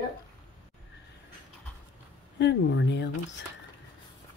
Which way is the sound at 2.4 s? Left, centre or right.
Left.